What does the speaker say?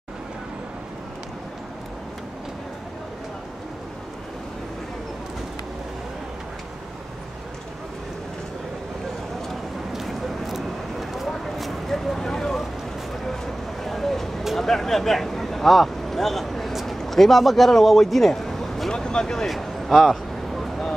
Qiimaha ma garana, waa weydiinaya.